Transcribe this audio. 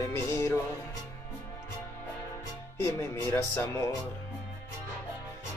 Miro y me miras, amor.